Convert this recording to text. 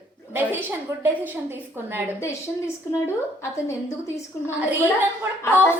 Decision, good decision తీసుకున్నాడు. Decision తీసుకున్నాడు. అతను ఎందుకు తీసుకున్నాడు రీజన్ కూడా.